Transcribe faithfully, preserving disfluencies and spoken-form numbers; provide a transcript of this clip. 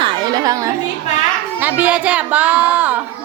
ายเลยทั้งนั้น นาเบียร์แซ่บบ่?